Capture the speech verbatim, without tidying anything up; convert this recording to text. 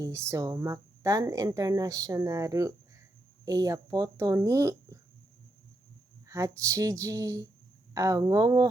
So, Mactan International Airport ni はちじ、あ、午後。